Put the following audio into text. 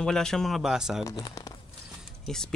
Wala siyang mga basag. Is